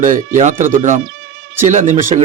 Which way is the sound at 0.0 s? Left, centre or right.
Right.